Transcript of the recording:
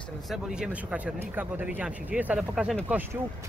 Sebol, idziemy szukać Orlika, bo dowiedziałem się gdzie jest, ale pokażemy kościół.